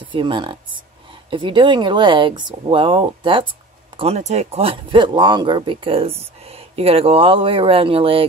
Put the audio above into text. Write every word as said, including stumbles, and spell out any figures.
A few minutes. If you're doing your legs, well, that's gonna take quite a bit longer because you gotta go all the way around your leg.